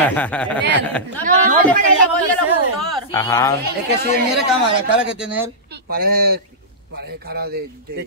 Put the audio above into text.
No, no, Ajá. Es que sí, mire, cama, la cara que tiene él parece cara de.